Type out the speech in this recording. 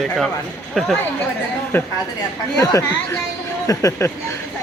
ครับ เดี๋ยวหาใหญ่อยู่ใหญ่ใส่